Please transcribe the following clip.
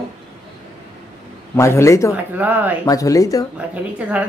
মাছ হলেই তো, মাছ লয়, মাছ হলেই তো, মাছ হলেই তো ধরা।